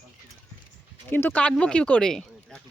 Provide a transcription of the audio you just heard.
কিন্তু কাটবো কি করে?